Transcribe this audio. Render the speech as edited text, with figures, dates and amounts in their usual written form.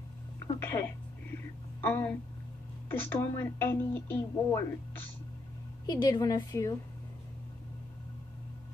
Okay. Did Storm win any awards? He did win a few.